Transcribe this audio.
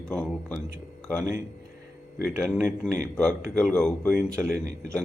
రూపొందించారు. కానీ వీటన్నిటిని ప్రాక్టికల్గా ఉపయోగించలేని విధంగా.